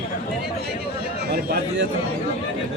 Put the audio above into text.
వాళ్ళు బాధ్యత.